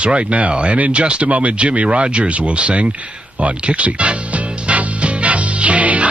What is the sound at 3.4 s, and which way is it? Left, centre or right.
Music, right.